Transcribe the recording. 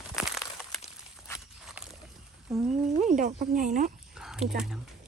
โอ้ยดอกบักใหญ่เนาะ นี่จ้ะ